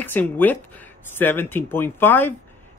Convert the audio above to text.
In width 17.5.